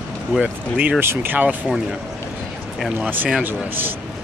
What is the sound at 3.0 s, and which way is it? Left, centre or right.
Speech, right.